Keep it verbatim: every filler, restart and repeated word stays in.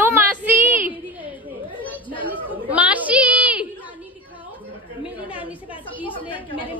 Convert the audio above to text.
मासी, मासी। नानी दिखाओ, मेरी नानी से बात की इसने मेरे।